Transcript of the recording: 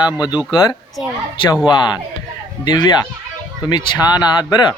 Madhukar Chavan. Divya, तुम्ही छान आहात बरं.